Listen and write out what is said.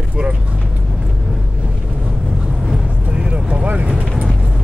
Kur aš? Tai yra pavalgyt.